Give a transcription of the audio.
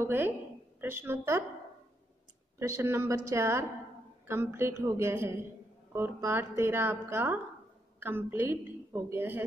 हो गए प्रश्नोत्तर। प्रश्न नंबर 4 कंप्लीट हो गया है और पाठ 13 आपका कंप्लीट हो गया है।